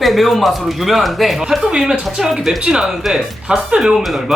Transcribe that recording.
매운맛으로 유명한데 팔도 비빔면 자체가 그렇게 맵진 않은데 5배 매우면 얼마?